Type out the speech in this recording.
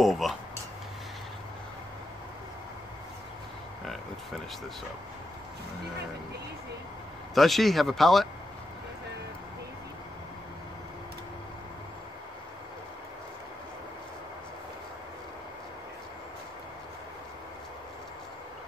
Over. All right, let's finish this up. She has a daisy. Does she have a palette? She has a daisy.